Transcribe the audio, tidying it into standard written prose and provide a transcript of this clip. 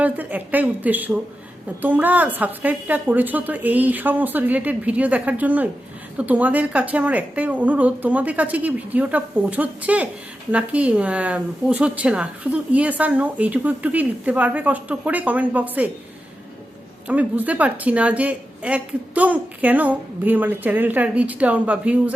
একটাই উদ্দেশ্য, তোমরা সাবস্ক্রাইবটা করেছো তো এই সমস্ত রিলেটেড ভিডিও দেখার জন্যই। তো তোমাদের কাছে আমার একটাই অনুরোধ, তোমাদের কাছে কি ভিডিওটা পৌঁছচ্ছে নাকি পৌঁছচ্ছে না, শুধু ইয়েস আর নো এইটুকু একটুকুই লিখতে পারবে কষ্ট করে কমেন্ট বক্সে। আমি বুঝতে পারছি না যে একদম কেন মানে চ্যানেলটার রিচ ডাউন বা ভিউজ।